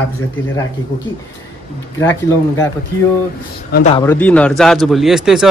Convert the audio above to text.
त्यसले राखेको कि राखी लाउनु गएको थियो। अन्त हाम्रो दिनहरू चाहिँ आजभोलि यस्तै छ।